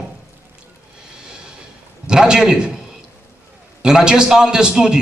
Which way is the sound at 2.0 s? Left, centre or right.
Centre.